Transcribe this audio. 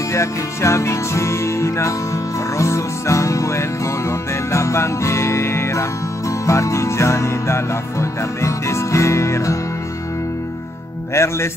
Che ci avvicina, rosso sangue è il color della bandiera, partigiani dalla forte ardente schiera. Per le